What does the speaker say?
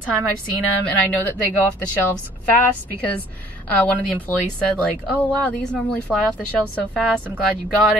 Time I've seen them, and I know that they go off the shelves fast because one of the employees said like, oh wow, these normally fly off the shelves so fast, I'm glad you got